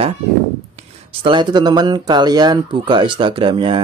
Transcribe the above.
Setelah itu teman-teman kalian buka Instagramnya.